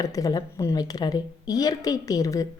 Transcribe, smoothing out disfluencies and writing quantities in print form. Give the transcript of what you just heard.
கருத்துக்களை முன்வைக்கிறாரு. இயற்கை தேர்வு.